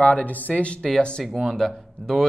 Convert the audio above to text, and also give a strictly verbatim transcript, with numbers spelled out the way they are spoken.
De seis t à segunda, doze.